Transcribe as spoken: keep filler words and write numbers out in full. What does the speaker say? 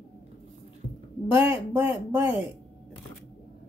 But, but, but.